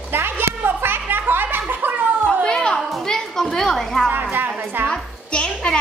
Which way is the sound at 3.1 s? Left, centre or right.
Centre.